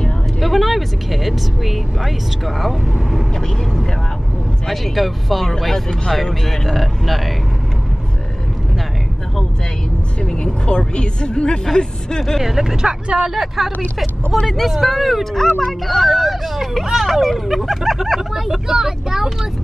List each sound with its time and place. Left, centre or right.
0.4 s speech: centre
3.3 s speech: centre
10.2 s speech: left
12.4 s speech: centre
17.1 s speech: centre